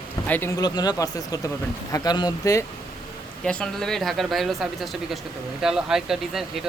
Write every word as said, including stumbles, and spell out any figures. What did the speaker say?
আইটেমগুলো আপনারা পারচেস করতে পারবেন। ঢাকার মধ্যে cash on delivery, ঢাকার বাইরে হলে সার্ভিস চার্জটা বিকাশ করতে পারবেন। এটা হলো আরেকটা ডিজাইন, এটা।